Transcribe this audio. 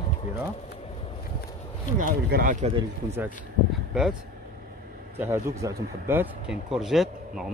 كبيرة. القرعة كذلك تكون زرعت حبات، حتى هادوك زرعتهم حبات. كاين courgette.